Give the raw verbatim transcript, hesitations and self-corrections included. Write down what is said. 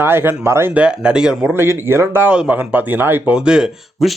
நாயகன் மறைந்த நடிகர் முரளியின் இரண்டாவது மகன் பார்த்தீங்கன்னா இப்போ வந்து.